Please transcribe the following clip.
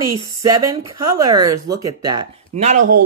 Seven colors. Look at that. Not a whole